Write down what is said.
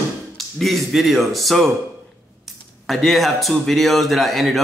these videos. So I did have two videos that I ended